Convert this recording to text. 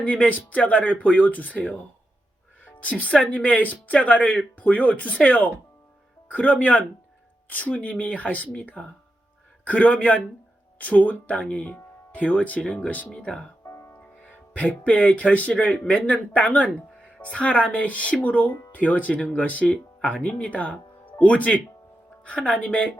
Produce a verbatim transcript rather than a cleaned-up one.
님의 십자가를 보여주세요. 집사님의 십자가를 보여주세요. 그러면 주님이 하십니다. 그러면 좋은 땅이 되어지는 것입니다. 백배의 결실을 맺는 땅은 사람의 힘으로 되어지는 것이 아닙니다. 오직 하나님의